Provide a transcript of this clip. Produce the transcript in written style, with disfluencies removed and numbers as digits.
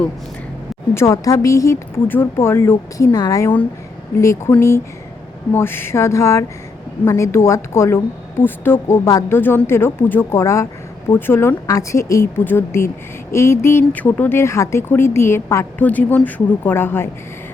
যথাবিহিত পুজোর পর লক্ষ্মী নারায়ণ, লেখনী, মৎস্যাধার মানে দোয়াত কলম, পুস্তক ও বাদ্যযন্ত্রেরও পুজো করা প্রচলন আছে এই পুজোর দিন। এই দিন ছোটদের হাতেখড়ি দিয়ে পাঠ্যজীবন শুরু করা হয়।